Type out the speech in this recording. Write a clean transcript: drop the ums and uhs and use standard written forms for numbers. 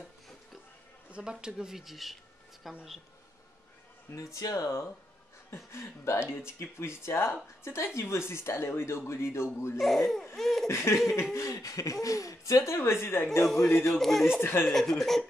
Zobacz, czy go widzisz w kamerze. No co? Banieczki puszczał? Co tak ci włosy stanęły do góry, do góry? Co te włosy tak do góry, do góry stanęły?